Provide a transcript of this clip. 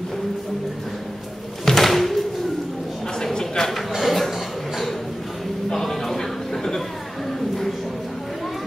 阿成中腳，後面有拳。